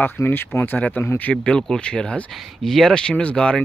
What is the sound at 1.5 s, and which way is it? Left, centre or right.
Speech, centre.